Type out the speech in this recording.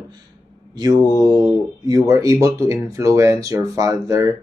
You were able to influence your father.